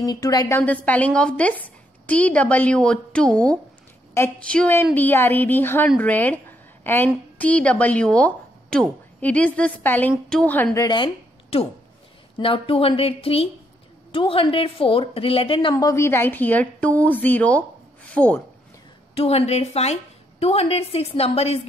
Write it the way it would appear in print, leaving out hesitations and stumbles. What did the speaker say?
Need to write down the spelling of this. TWO2, HUNDRED 100 and TWO2. It is the spelling 202. Now 203, 204, related number we write here 204. 205, 206 number is